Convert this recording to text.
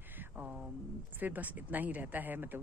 फिर बस इतना ही रहता है, मतलब।